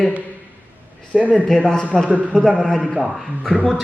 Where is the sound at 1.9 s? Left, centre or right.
Centre.